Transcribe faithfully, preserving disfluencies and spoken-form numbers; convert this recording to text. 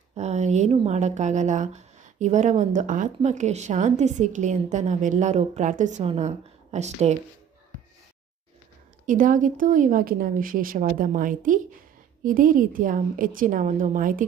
ಏನೂ ಮಾಡೋಕ್ಕಾಗಲ್ಲ. ಇವರ ಒಂದು ಆತ್ಮಕ್ಕೆ ಶಾಂತಿ ಸಿಗಲಿ ಅಂತ ನಾವೆಲ್ಲರೂ ಪ್ರಾರ್ಥಿಸೋಣ ಅಷ್ಟೇ. ಇದಾಗಿತ್ತು ಇವಾಗಿನ ವಿಶೇಷವಾದ ಮಾಹಿತಿ. ಇದೇ ರೀತಿಯ ಹೆಚ್ಚಿನ ಒಂದು ಮಾಹಿತಿ.